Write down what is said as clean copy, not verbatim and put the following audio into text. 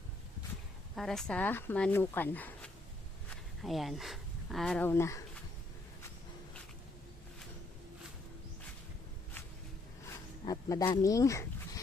Para sa manukan. Ayan, araw na. At madaming